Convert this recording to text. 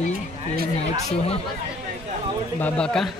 ये night show है बाबा का।